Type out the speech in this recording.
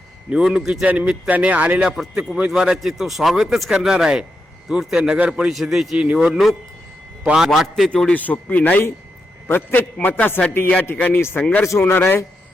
निवडणुकीच्या निमित्ताने आलेल्या प्रत्येक उमेदवाराचे तो स्वागतच करणार आहे. तूर्त नगर परिषदेची निवडणूक वाटते तेवढी सोपी नाही. प्रत्येक मतासाठी या ठिकाणी संघर्ष होणार आहे.